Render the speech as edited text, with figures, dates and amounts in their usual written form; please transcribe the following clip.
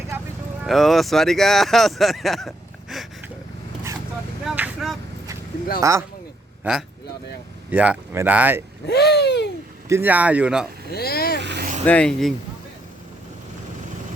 โอ้ สวัสดีครับ สวัสดีครับ สวัสดีครับ สวัสดีครับ กินเหล้า เอ้า ฮะ กินเหล้าได้ยัง อย่า ไม่ได้ กินยาอยู่เนาะ นี่ยิง